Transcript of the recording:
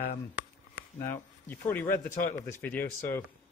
Now, you've probably read the title of this video, so